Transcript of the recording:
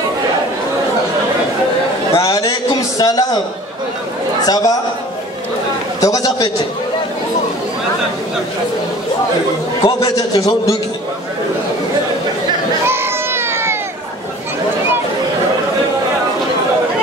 Wa alaikum salam. Ça va? Toka za fete. Ko fete to duki.